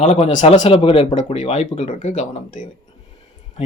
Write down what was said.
அதனால் கொஞ்சம் சலசலப்புகள் ஏற்படக்கூடிய வாய்ப்புகள் இருக்குது, கவனம் தேவை.